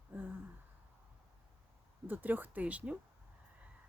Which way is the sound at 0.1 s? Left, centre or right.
Right.